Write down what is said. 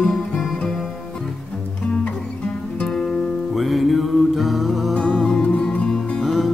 When you're down.